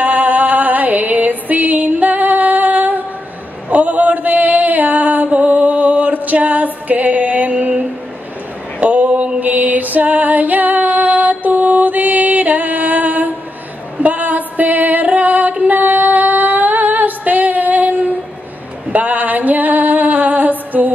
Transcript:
Ezin da ordea bortxazken, ongi saiatu dira bazterrak nahasten, baina ahaztu.